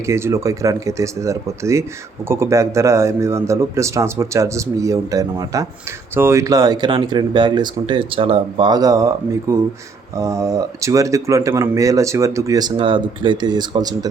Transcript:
కేజీలు ఒక ఎకరానికి అయితే వేస్తే సరిపోతుంది. ఒక్కొక్క బ్యాగ్ ధర 800 plus transport charges మీయే ఉంటాయి అన్నమాట. సో ఇట్లా ఎకరానికి 2 బ్యాగులు వేసుకుంటే చాలా బాగా మీకు చివరి దిక్కులు అంటే మనం మేల చివరి దిక్కు చేస్తాం కదా, ఆ దుక్కులు అయితే చేసుకోవాల్సి ఉంటుంది.